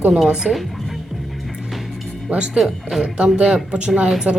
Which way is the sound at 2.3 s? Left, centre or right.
Right.